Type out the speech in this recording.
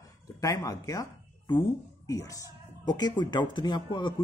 तो टाइम आ गया 2 years. Okay, कोई डाउट तो नहीं आपको? अगर कोई